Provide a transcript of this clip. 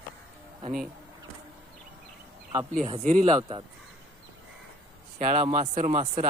आणि आपली हजेरी लावतात. शाळा मास्तर मास्तर.